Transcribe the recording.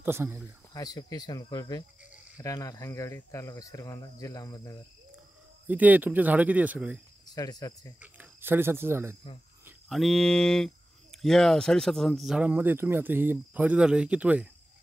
आता सांगितलं. अशोक यशवंत कोळपे, राहणार हंगेवाडी, तालुका श्रीगोंदा, जिल्हा अहमदनगर. इथे तुमचे झाडं किती आहे सगळे? 750. 750 झाडं आहेत. हो. आणि या 750 झाडांमध्ये तुम्ही आता ही फळचे झाडं हे किती आहे?